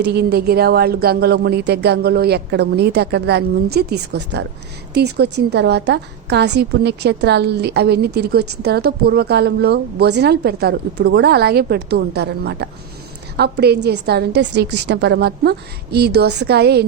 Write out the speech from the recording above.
తిరిగిన దగ్గర వాళ్ళు గంగలో మునిగితే గంగలో, ఎక్కడ మునిగితే అక్కడ దాని ముంచి తీసుకొస్తారు. తీసుకొచ్చిన తర్వాత కాశీ పుణ్యక్షేత్రాలు అవన్నీ తిరిగి వచ్చిన తర్వాత పూర్వకాలంలో భోజనాలు పెడతారు. ఇప్పుడు కూడా అలాగే పెడుతూ ఉంటారనమాట. అప్పుడు ఏం చేస్తాడంటే శ్రీకృష్ణ పరమాత్మ ఈ దోసకాయ.